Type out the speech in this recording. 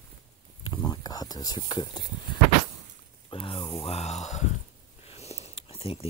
Oh my God, those are good. Oh, wow. I think